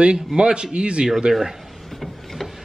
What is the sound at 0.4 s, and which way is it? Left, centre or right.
A man's voice, right.